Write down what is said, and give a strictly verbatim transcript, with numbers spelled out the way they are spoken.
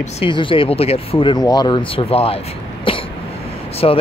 Caesar's able to get food and water and survive. So